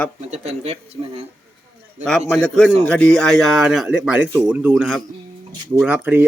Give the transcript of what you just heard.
มันจะเป็นเว็บใช่ไหมฮะ ครับ มันจะขึ้นคดีอาญาเนี่ยเลขหมายเลข0ดูนะครับ ดูนะครับคดี